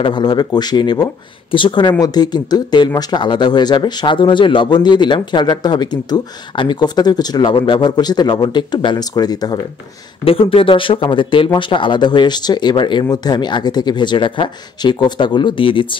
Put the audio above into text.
ভালোভাবে কষিয়ে নেব। কিছুক্ষণের মধ্যেই কিন্তু তেল মশলা আলাদা হয়ে যাবে। স্বাদ অনুযায়ী লবণ দিয়ে দিলাম। খেয়াল রাখতে হবে কিন্তু আমি কোফতাতেও কিছুটা লবণ ব্যবহার করেছি, তাই লবণটা একটু ব্যালেন্স করে দিতে হবে। দেখুন প্রিয় দর্শক, আমাদের তেল মশলা আলাদা হয়ে এসছে। এবার এর মধ্যে আমি আগে থেকে ভেজে রাখা সেই কোফতাগুলো দিয়ে দিচ্ছি।